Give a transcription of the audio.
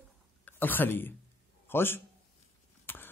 الخلية. خوش.